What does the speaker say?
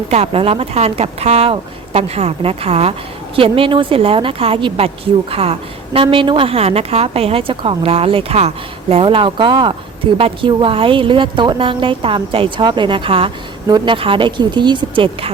กลับแล้วรับมาทานกับข้าวต่างหากนะคะ เขียนเมนูเสร็จแล้วนะคะ หยิบบัตรคิวค่ะนำเมนูอาหารนะคะไปให้เจ้าของร้านเลยค่ะ แล้วเราก็ถือบัตรคิวไว้เลือกโต๊ะนั่งได้ตามใจชอบเลยนะคะ นุชนะคะได้คิวที่ 27 ค่ะ